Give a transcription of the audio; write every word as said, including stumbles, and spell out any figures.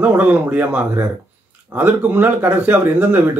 தான் உடல்நலம் முடியாமல் ஆகிறாரு. அதற்கு முன்னால் கடைசியாக அவர் எந்தெந்த வீட்டுக்கு